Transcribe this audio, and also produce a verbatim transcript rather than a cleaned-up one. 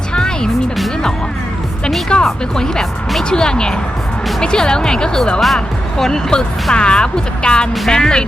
ใช่ มันมีแบบนี้ด้วยเหรอ แล้วนี่ก็เป็นคนที่แบบไม่เชื่อไง ไม่เชื่อแล้วไงก็คือแบบว่า ค้น ปรึกษาผู้จัดการแบงค์เลย